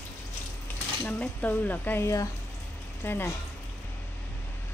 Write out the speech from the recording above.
5m4 là cây này.